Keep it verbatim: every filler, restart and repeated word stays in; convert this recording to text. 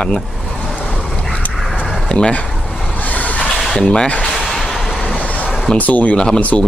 นะ เห็นไหม เห็นไหม มันซูมอยู่นะครับมันซูม